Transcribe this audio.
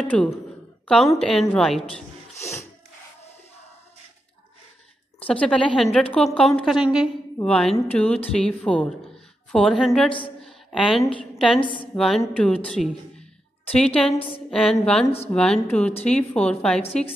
2, count and write. सबसे पहले 100 को काउंट करेंगे। 1 2 3 4, 4 hundreds and tens 1 2 3, 3 tens and ones 1 2 3 4 5 6।